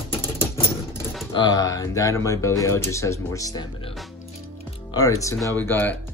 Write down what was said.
And Dynamite Belial just has more stamina. Alright, so now we got